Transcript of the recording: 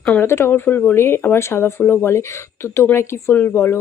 আমরা তো টগর ফুল বলি, আবার সাদা ফুলও বলে। তো তোমরা কি ফুল বলো?